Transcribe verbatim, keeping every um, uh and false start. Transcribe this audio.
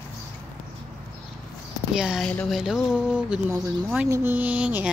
Yeah, hello, hello. Good morning, good morning.